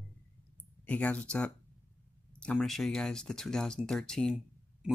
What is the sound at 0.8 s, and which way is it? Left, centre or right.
Speech, centre.